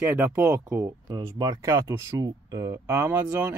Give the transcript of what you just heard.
Che è da poco sbarcato su Amazon.